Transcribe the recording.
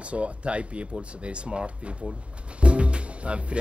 So Thai people, so very smart people. I'm.